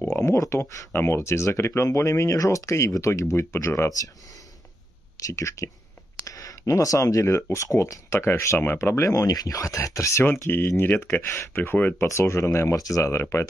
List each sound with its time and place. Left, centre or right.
0.1 s speech: left
0.9 s speech: left
5.1 s speech: left
6.2 s speech: left
10.2 s speech: left
12.1 s speech: left